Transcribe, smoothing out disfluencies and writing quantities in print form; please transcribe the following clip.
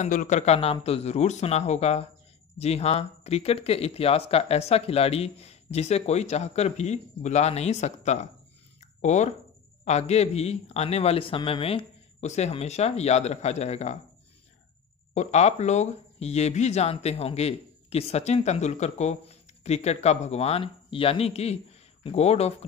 तेंदुलकर का नाम तो ज़रूर सुना होगा। जी हाँ, क्रिकेट के इतिहास का ऐसा खिलाड़ी जिसे कोई चाहकर भी भुला नहीं सकता और आगे भी आने वाले समय में उसे हमेशा याद रखा जाएगा। और आप लोग ये भी जानते होंगे कि सचिन तेंदुलकर को क्रिकेट का भगवान यानी कि गॉड ऑफ।